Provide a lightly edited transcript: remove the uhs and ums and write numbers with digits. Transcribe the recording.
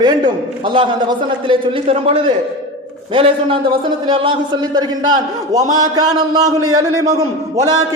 வேண்டும். அல்லாஹ் அந்த வசனத்திலே சொல்லி தரும் பொழுது, மேலே சொன்ன அந்த வசனத்திலே அல்லாஹ் சொல்லி தருகின்றான், வமா கான அல்லாஹு லியழ்லிமஹும்.